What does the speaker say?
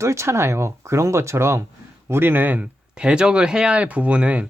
뚫잖아요. 그런 것처럼 우리는 대적을 해야 할 부분은